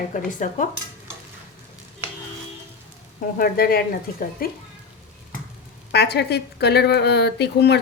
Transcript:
કરી શકો. હું હળદર એડ નથી કરતી. પાછળથી કલર તીખું.